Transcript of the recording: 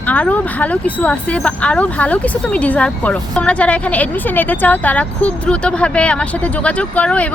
আরও ভালো কিছু আছে বা আরও ভালো কিছু তুমি ডিজার্ভ করো। তোমরা যারা এখানে এডমিশন নিতে চাও, তারা খুব দ্রুতভাবে আমার সাথে যোগাযোগ করো।